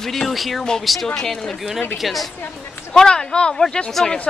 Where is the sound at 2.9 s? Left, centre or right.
Centre.